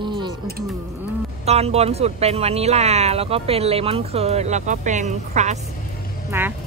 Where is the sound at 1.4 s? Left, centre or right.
Centre.